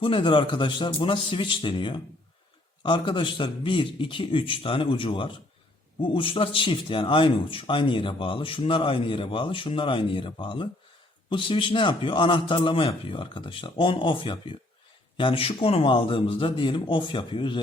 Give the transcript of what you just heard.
Bu nedir arkadaşlar? Buna switch deniyor. Arkadaşlar, 1, 2, 3 tane ucu var. Bu uçlar çift, yani aynı uç. Aynı yere bağlı. Şunlar aynı yere bağlı. Şunlar aynı yere bağlı. Bu switch ne yapıyor? Anahtarlama yapıyor arkadaşlar. On off yapıyor. Yani şu konumu aldığımızda diyelim off yapıyor.